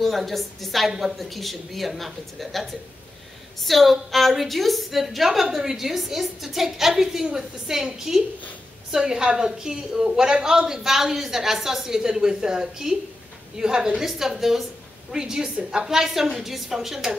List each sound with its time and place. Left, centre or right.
0.0 s a woman's voice: centre
3.6 s a woman's voice: centre